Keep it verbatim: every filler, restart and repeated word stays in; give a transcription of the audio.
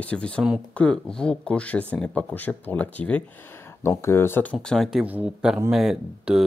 Il suffit seulement que vous cochez, ce n'est pas coché pour l'activer. Donc, euh, cette fonctionnalité vous permet de